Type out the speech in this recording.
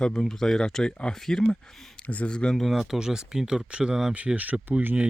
Bym tutaj raczej Affirm, ze względu na to, że Spintor przyda nam się jeszcze później.